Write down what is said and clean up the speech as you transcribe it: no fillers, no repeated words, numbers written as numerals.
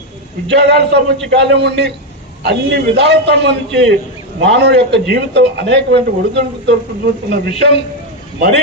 ఉద్యోగాలకు సంబంధించి కానివ్వండి, అన్ని విధాలకు సంబంధించి మానవ యొక్క జీవితం అనేకమైన ఒడిదుడుకుతున్న విషయం. మరి.